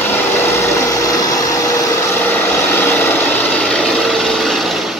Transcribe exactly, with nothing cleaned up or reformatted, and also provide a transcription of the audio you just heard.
(no speech)